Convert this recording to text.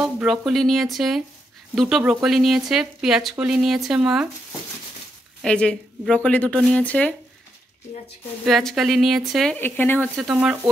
Broccoli নিয়েছে, দুটো broccoli নিয়েছে, পেঁয়াজকলি নিয়েছে মা, এই যে ব্রকলি দুটো নিয়েছে, পেঁয়াজকালি নিয়েছে। এখানে হচ্ছে তোমার।